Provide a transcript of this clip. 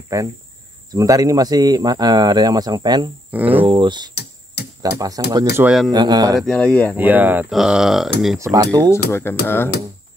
Pen. Sementara ini masih ada yang masang pen, terus kita pasang lah. Penyesuaian paretnya lagi ya. Iya, terus ini perlu sepatu. Disesuaikan.